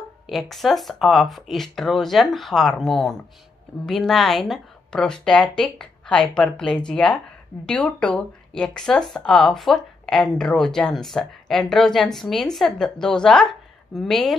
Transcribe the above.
Excess of estrogen hormone. Benign prostatic hyperplasia due to excess of androgens. Androgens means those are male.